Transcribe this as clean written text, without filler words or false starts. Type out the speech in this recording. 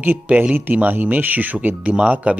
की पहली तिमाही में शिशु के दिमाग का।